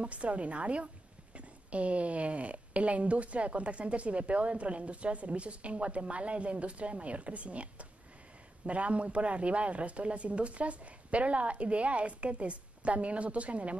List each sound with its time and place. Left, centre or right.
0.0 s speech: right